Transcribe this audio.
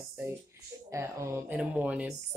State at in the morning.